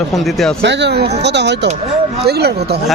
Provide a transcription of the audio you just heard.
Phone দিতে আছে। ভাইজান, কথা হয়তো রেগুলার কথা হয়।